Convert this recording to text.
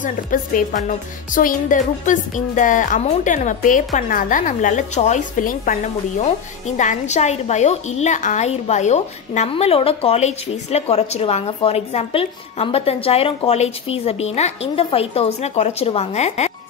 Rupees pay பண்ணணும். So இந்த rupees, இந்த அமௌண்ட்டை நம்ம பே பண்ணாதான் நம்மளால சாய்ஸ் ஃபில்லிங் பண்ண முடியும். இந்த 5000 ரூபாயோ இல்லை 1000 ரூபாயோ நம்மளோட college ஃபீஸில் குறைச்சிருவாங்க. For example 55,000 college fees அப்படின்னா இந்த 5,000 குறைச்சிருவாங்க.